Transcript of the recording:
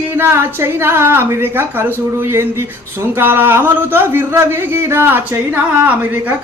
China America కలుసుడు ఏంది? సుంకాల అమలుతో విర్రవీగిన చైనా అమెరికా.